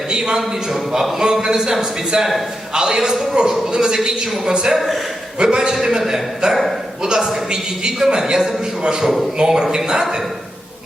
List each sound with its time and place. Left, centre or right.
0.1 s a man's voice: centre
4.7 s a man's voice: centre
5.4 s a man's voice: centre
7.0 s a man's voice: centre
9.4 s a man's voice: right